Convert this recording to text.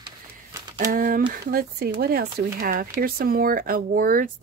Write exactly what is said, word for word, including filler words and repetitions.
Um, let's see, what else do we have? Here's some more awards.